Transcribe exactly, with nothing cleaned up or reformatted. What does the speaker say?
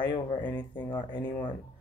Over anything or anyone.